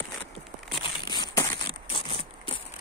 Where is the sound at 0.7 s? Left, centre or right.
Centre.